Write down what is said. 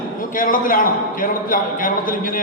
കേരളത്തിലാണ്, കേരളത്തിൽ ഇങ്ങനെ.